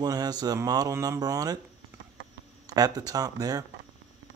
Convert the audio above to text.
One has a model number on it at the top there.